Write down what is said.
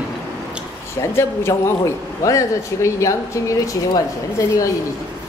现在不像往回，往年子骑个一两斤米都骑得完，现在你看一。